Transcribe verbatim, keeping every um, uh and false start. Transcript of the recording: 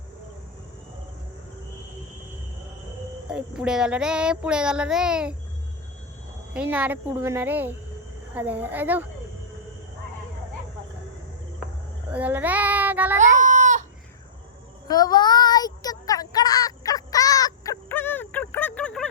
ওই পুড়ে গেল রে, পুড়ে গেল রে। এই না রে, পুড়বে না রে। আরে এই তো গেল রে, গেল রে। ও ভাই, কড়া কড়া।